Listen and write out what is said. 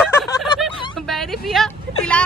बैरी पिया।